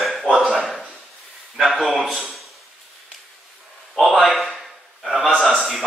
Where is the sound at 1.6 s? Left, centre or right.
Centre.